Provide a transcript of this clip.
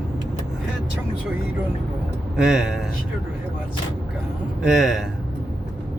폐청소 이론으로 예. 치료를 해왔으니까. 예.